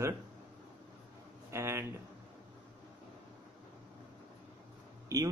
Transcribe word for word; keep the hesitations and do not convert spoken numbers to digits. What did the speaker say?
And.